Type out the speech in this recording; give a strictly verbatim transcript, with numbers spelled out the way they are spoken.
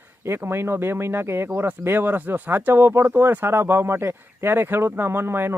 એક મહિનો, બે મહિના કે એક વર્ષ, બે વર્ષ જો સાચવવો પડતો હોય સારા ભાવ માટે, ત્યારે ખેડૂતના મનમાં એનું.